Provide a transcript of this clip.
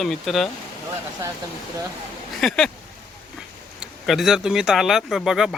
मित्र. कसा आहे आता मित्र? कधी जर तुम्ही इथं आलात तर बघा.